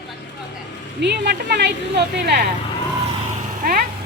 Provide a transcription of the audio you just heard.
நீ மட்டுமா நைட்டு இருந்து ஒத்தையில? ஆ?